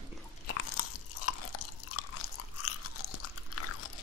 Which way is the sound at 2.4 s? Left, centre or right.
Left.